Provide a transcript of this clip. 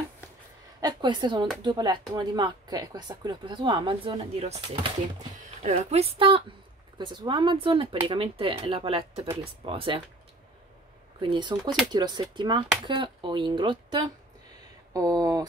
E queste sono due palette, una di MAC e questa qui l'ho presa su Amazon, di rossetti. Allora, questa su Amazon è praticamente la palette per le spose. Quindi sono quasi tutti rossetti MAC o Inglot o